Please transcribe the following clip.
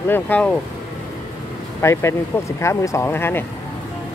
เริ่มเข้าไปเป็นพวกสินค้ามือสองนะฮะเนี่ย